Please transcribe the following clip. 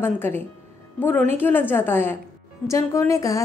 बंद करे, वो रोने क्यों लग जाता है? जंगकुक ने कहा।